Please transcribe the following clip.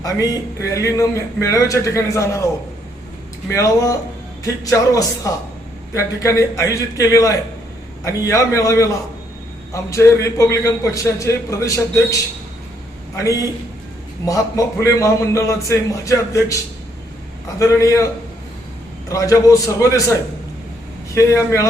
आम्ही रॅलीनं मेळाव्याच्या ठिकाणी जाणार आहोत. मेळावा ठीक 4 वाजता त्या ठिकाणी आयोजित केलेला आहे आणि या मेळाव्याला आमचे रिपब्लिकन पक्षाचे प्रदेशाध्यक्ष आणि महात्मा फुले महामंडळाचे माजी अध्यक्ष आदरणीय राजाभाऊ सरवदे साहेब हे या मेळाव्याला.